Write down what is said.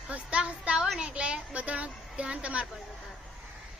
હસતા હસતા આવો ને એટલે બધાનું ધ્યાન તમારા પર જતા.